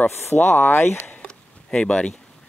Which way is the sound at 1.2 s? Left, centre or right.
Centre.